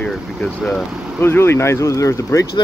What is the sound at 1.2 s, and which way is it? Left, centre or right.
Speech, left.